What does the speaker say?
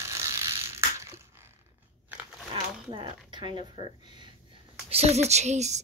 Ow, that kind of hurt. So the chase